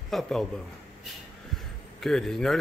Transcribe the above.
Up elbow. Good. You notice